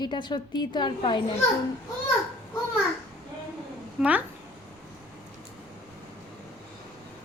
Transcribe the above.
এটা সত্যিই তো আর পাই না এখন। মা।